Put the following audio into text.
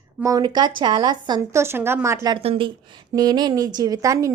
మౌనిక చాలా సంతోషంగా మాట్లాడుతుంది. నేనే నీ జీవితాన్ని.